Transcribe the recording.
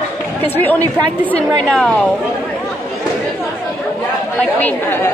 Because we only practicing right now. Like we.